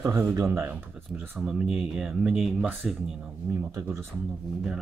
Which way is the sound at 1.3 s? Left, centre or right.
Centre.